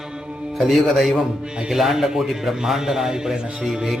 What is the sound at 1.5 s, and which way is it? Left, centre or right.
Speech, centre.